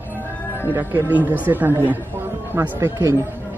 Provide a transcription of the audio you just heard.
Mira qué lindo este también, más pequeño.